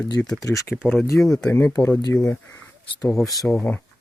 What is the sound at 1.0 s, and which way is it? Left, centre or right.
Speech, left.